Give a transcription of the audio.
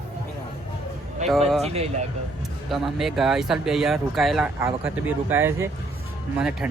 તો અમે ગઈ સાલ બી અહીંયા રોકાયેલા, આ વખતે બી રોકાયા છે. મને ઠંડી.